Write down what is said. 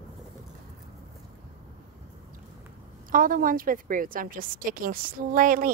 All the ones with roots, I'm just sticking slightly